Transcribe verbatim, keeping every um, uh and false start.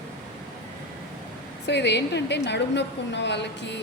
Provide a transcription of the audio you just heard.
So ఇదేంటంటే నడుము నొప్పి ఉన్న వాళ్ళకి.